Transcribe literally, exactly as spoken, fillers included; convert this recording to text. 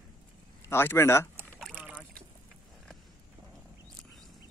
Last బెండా?